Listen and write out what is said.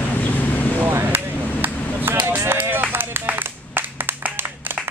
Good shot, man.